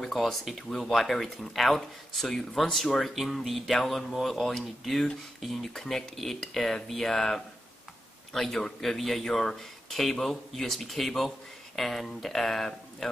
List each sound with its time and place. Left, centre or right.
0.0 s speech: centre